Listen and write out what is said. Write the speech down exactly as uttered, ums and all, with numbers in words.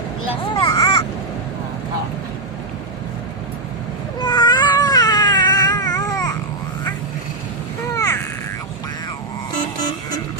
Glass.